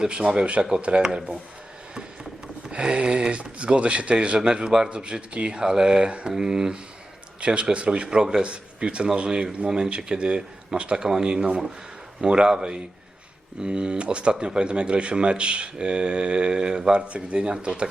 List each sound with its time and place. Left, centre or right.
0.1 s speech: right
2.6 s speech: right
7.4 s speech: right
8.0 s speech: centre